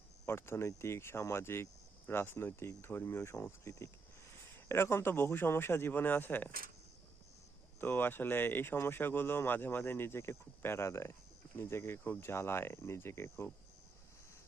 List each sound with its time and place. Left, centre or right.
0.3 s speech: left
7.8 s speech: left